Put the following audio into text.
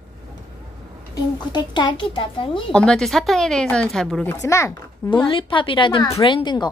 핑크색 딸기 사탕이? 엄마도 사탕에 대해서는 잘 모르겠지만 Lollipop이라는 브랜드인 것.